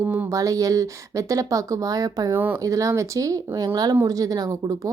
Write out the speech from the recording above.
வளையல், வெத்தலைப்பாக்கு, வாழைப்பழம் இதெல்லாம் வச்சு எங்களால் முடிஞ்சது நாங்கள் கொடுப்போம்.